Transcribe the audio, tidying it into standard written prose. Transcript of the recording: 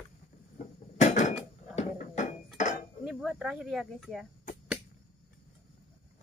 Ini buah terakhir ya guys ya.